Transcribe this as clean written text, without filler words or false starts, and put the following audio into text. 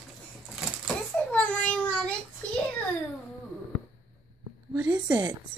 This is what I wanted too. What is it?